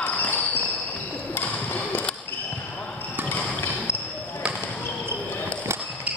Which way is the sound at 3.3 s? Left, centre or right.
Left.